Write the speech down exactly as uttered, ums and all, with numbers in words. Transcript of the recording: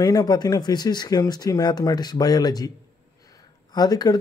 மெயினாக பார்த்தீங்கன்னா physics, chemistry, mathematics, biology. அதுக்கடுத்து.